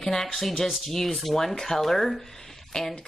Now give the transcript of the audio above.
You can actually just use one color and